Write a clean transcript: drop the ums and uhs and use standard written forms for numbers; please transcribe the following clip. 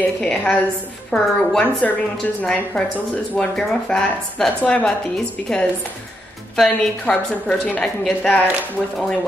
Okay, it has, per one serving, which is 9 pretzels, is 1 gram of fat. So that's why I bought these, because if I need carbs and protein, I can get that with only